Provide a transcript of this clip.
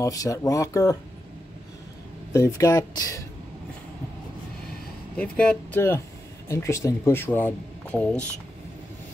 Offset rocker. They've got interesting pushrod holes.